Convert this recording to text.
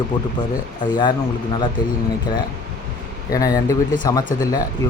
போட்டிருப்பார். அது யாருன்னு உங்களுக்கு நல்லா தெரியும்னு நினைக்கிறேன். ஏன்னா எந்த வீட்லேயும் சமைச்சதில்லை.